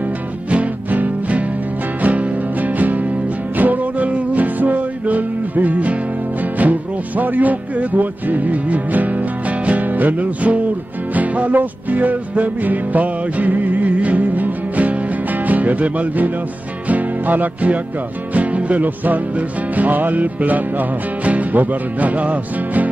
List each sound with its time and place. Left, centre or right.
0.5 s music: right